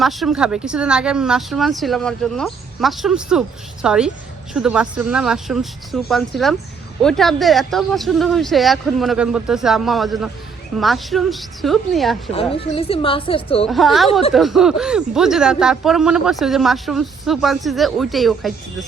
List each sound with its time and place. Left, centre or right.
0.0 s speech: centre
12.3 s a woman's voice: left
13.7 s speech: centre
14.1 s a woman's voice: left
14.3 s speech: centre